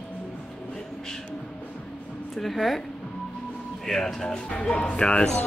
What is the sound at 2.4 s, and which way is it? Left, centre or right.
Speech, centre.